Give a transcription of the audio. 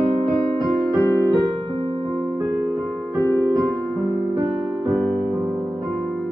(no speech)